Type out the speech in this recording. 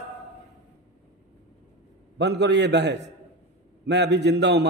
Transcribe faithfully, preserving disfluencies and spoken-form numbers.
बंद करो ये बहस, मैं अभी जिंदा हूँ।